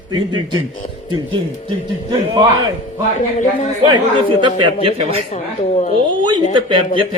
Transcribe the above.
จึงจึงจึงจึงจึงจึงจึงจึงพ่อ รางวัลเลขหน้า โอ้ยกูจะซื้อแต่87แถว สามตัว โอ้ยมีแต่87แ